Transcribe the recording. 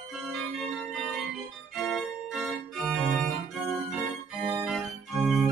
(no speech)